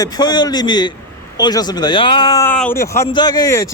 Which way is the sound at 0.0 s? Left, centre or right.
Centre.